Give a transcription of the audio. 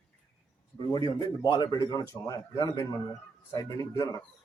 இப்படி ஓடி வந்து இந்த பால் இப்படி எடுக்கணும்னு வச்சுக்கோங்களேன். இப்படி தானே பெண்ட் பண்ணுவேன். சைட் பெண்டிங் இப்படி தான் நடக்கும்.